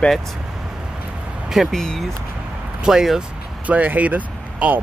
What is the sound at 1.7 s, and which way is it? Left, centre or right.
Speech, centre.